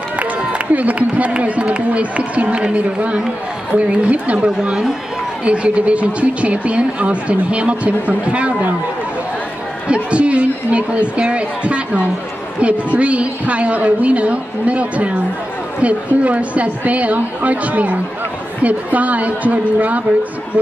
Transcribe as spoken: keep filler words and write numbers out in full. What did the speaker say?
Here are the competitors in the boys sixteen hundred meter run. Wearing hip number one is your Division two champion, Austin Hamilton from Caravel. Hip two, Nicholas Garrett, Tatnall. Hip three, Kyle Owino, Middletown. Hip four, Seth Bale, Archmere. Hip five, Jordan Roberts,